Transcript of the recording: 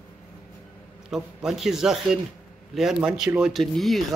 Ich glaube, manche Sachen lernen manche Leute nie.